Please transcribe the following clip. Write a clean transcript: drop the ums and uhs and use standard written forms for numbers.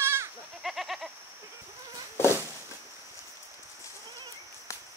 (no speech)